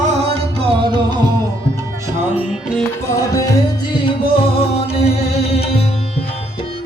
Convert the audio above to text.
করো, শান্তি পাবে জীবনে।